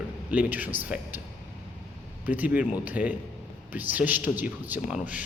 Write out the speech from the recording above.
Limitations fact. পৃথিবীর মধ্যে শ্রেষ্ঠ জীব হচ্ছে মানুষ।